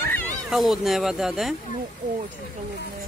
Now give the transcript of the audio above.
Холодная вода, да? Ну, очень холодная.